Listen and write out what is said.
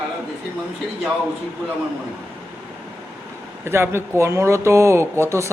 সারা দেশের মানুষেরই যাওয়া উচিত বলে আমার মনে হয়। আচ্ছা, আপনি কর্মরত কত?